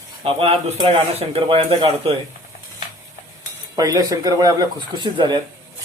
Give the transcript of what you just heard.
आपण हा दुसरा गाणं शंकरपाळ्यांचा काढतोय. पहिल्या शंकरपाळ्या आपल्या खुसखुशीत झाल्यात.